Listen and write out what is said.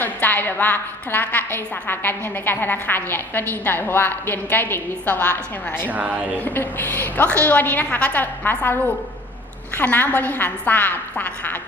สนใจแบบว่าคณะการไอสาขาการเงินในการธนาคารเนี่ยก็ดีหน่อยเพราะว่าเรียนใกล้เด็กวิศวะใช่ไหม ใช่ ก็คือวันนี้นะคะก็จะมาสรุป คณะบริหารศาสตร์ สาขา